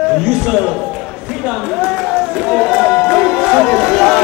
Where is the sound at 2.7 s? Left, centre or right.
Right.